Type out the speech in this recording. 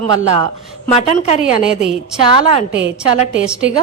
వల్ల mutton curry అనేది చాలా అంటే చాలా టేస్టీగా.